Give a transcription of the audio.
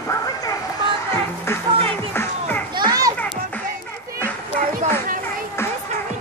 Come on, then, find it more. No! Where are we going? Harry? Where's Harry?